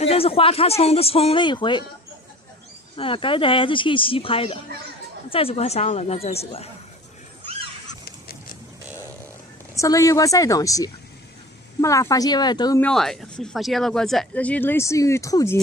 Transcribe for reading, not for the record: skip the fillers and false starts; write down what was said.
这是花坛村的村委会。哎呀，盖的还是挺气派的。再这块上了，那再这块。这了有个这东西，没啦发现外都苗哎，发现了个这，这就类似于土地。